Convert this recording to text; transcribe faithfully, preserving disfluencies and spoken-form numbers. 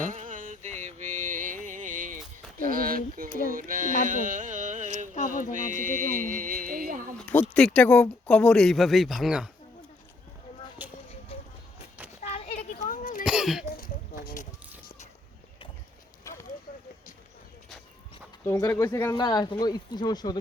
প্রত্যেকটা কবর এইভাবেই ভাঙা। তোমাকে কইছে কেন না, তোমার স্কিন সমস্যা।